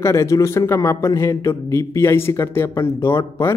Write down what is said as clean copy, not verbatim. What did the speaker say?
का रेजोल्यूशन का मापन है तो DPI से करते हैं अपन, डॉट पर।